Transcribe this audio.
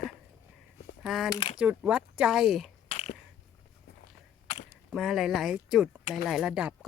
ผ่านจุดวัดใจ มาหลาย ๆ จุดหลาย ๆ ระดับ